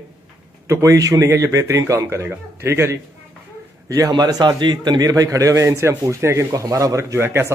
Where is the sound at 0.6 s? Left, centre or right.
Right.